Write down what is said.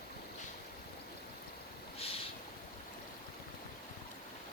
(no speech)